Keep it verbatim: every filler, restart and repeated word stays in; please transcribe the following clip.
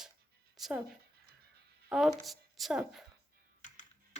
Tab. Alt tab.